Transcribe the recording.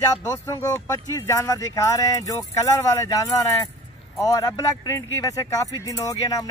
आप दोस्तों को 25 जानवर दिखा रहे हैं जो कलर वाले जानवर हैं और अबलग प्रिंट की वैसे काफ़ी दिन हो गए ना हमने।